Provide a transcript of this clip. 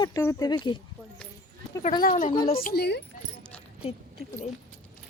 मोठं होते बघ. तिकडं लावलंय ना लसूण? ते तिकडे.